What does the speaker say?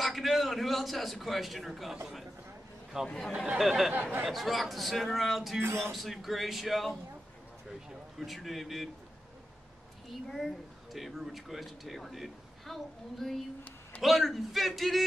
Rock another one. Who else has a question or compliment? Compliment. Let's rock the center aisle, dude. Long sleeve gray shell. Gray shell. What's your name, dude? Tabor. Tabor, what's your question, Tabor, dude? How old are you? 150, dude.